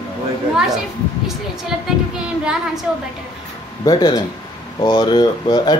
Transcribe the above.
नवाज शरीफ इसलिए अच्छे लगते हैं क्योंकि इमरान खान से वो बेटर है। बेटर हैं। और।